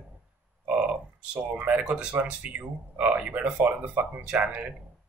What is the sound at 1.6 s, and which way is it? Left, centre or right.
Speech, right.